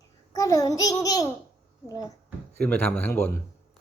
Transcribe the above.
ก็เดินวิ่งวิ่งเลย ขึ้นไปทำอะไรข้างบน